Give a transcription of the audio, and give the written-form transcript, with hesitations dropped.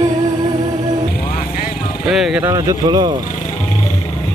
Oke, kita lanjut bolo.